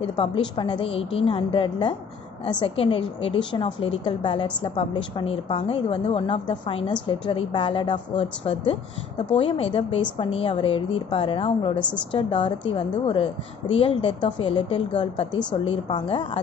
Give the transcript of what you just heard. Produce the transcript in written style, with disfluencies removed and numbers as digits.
இது பப்ளிஷ் பண்ணது 1800இல் second edition of lyrical பேலட்ஸில் publish பண்ணியிருப்பாங்க. இது வந்து one of the finest literary ballad of Wordsworth. இந்த போயம் எதை பேஸ் பண்ணி அவர் எழுதியிருப்பாருன்னா, அவங்களோட சிஸ்டர் டாரத்தி வந்து ஒரு real death of a little girl பற்றி சொல்லியிருப்பாங்க.